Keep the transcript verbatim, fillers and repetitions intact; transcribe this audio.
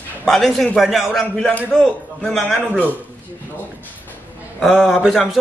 Paling sing banyak orang bilang itu memang anu, bro. Uh, H P Samsung.